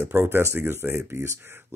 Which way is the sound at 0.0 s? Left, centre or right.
Right.